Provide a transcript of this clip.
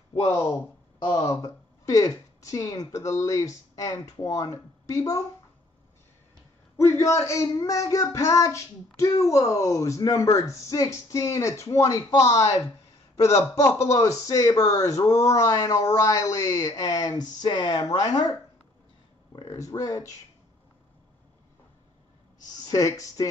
12 of 15 for the Leafs, Antoine Bibeau. We've got a Mega Patch Duos, numbered 16 of 25 for the Buffalo Sabres, Ryan O'Reilly and Sam Reinhart. Where's Rich? 16.